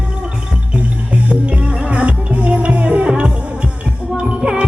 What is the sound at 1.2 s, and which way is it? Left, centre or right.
Music, right.